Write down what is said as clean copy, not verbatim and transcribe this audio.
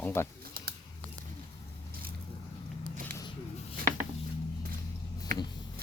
องก่อน